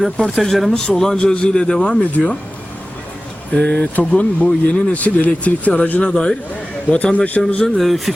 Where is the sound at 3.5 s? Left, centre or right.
Left.